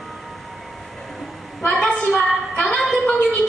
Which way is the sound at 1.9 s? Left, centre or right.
Centre.